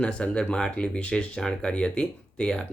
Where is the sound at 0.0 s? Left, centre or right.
Centre.